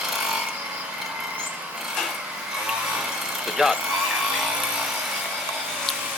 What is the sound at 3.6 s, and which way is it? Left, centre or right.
Speech, centre.